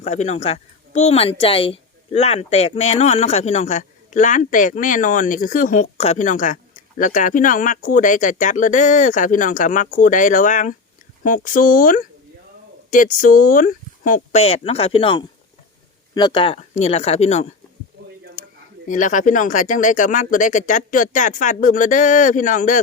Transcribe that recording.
ค่ะพี่น้องค่ะ ปู่มั่นใจล้านแตกแน่นอนเนาะค่ะพี่น้องค่ะ ล้านแตกแน่นอนนี่ก็คือ 6 ค่ะพี่น้องค่ะ แล้วก็พี่น้องมักคู่ใดก็จัดเลยเด้อค่ะพี่น้องค่ะ มักคู่ใดระหว่าง 60 70 68 เนาะค่ะพี่น้อง แล้วก็นี่แหละค่ะพี่น้อง นี่แหละค่ะพี่น้องค่ะ จังใดก็มักตัวใดก็จัดจวดจาดฟาดบึ้มเลยเด้อพี่น้องเด้อ